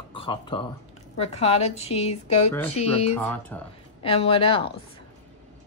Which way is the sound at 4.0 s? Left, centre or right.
Centre.